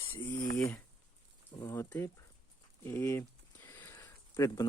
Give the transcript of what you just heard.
Її логотип і придбано.